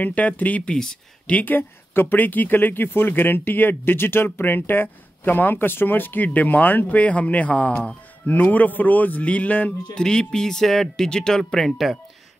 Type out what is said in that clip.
है, 3 पीस, ठीक है। कपड़े की कलर की फुल गारंटी है, डिजिटल प्रिंट है। तमाम कस्टमर्स की डिमांड पे हमने, हाँ, नूर अफरोज लीलन 3 पीस है, डिजिटल प्रिंट है।